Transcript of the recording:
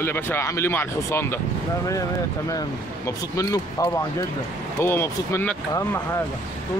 قول لي يا باشا، عامل إيه مع الحصان ده؟ لا، مية مية تمام. مبسوط منه؟ طبعا جدا. هو مبسوط منك؟ اهم حاجة طول.